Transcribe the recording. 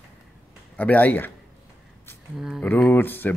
अबे आएगा। Roots.